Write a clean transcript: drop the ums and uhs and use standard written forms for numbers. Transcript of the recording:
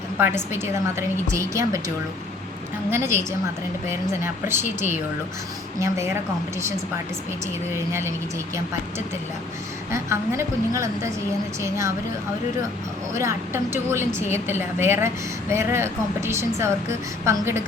Participate ചെയ്താൽ മാത്രമേ എനിക്ക് ജയിക്കാൻ പറ്റുള്ളൂ. അങ്ങനെ ജയിച്ചാൽ മാത്രമേ എന്റെ പേരൻസ് എന്നെ അപ്രിഷ്യേറ്റ് ചെയ്യുള്ളൂ. ഞാൻ വേറെ കോമ്പറ്റീഷൻസ് പാർട്ടിസിപ്പേറ്റ് ചെയ്ത് കഴിഞ്ഞാൽ എനിക്ക് ജയിക്കാൻ പറ്റത്തില്ല. അങ്ങനെ കുഞ്ഞുങ്ങൾ എന്താ ചെയ്യുകയെന്ന് വെച്ച് കഴിഞ്ഞാൽ അവരൊരു അറ്റംപ്റ്റ് പോലും ചെയ്യത്തില്ല. വേറെ വേറെ കോമ്പറ്റീഷൻസ് അവർക്ക് പങ്കെടുക്കാൻ.